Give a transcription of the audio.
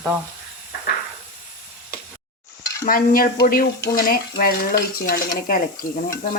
കേട്ടോ. മഞ്ഞൾപ്പൊടി ഉപ്പും ഇങ്ങനെ വെള്ളം ഒഴിച്ചുകൊണ്ട് ഇങ്ങനെ കലക്കിക്കണേ. അപ്പം.